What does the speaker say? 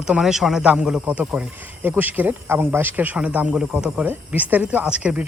বর্তমানে স্বর্ণের দামগুলো কত করে, 21 ক্যারেট এবং 22 ক্যারেট স্বর্ণের দামগুলো কত করে, বিস্তারিত আজকের।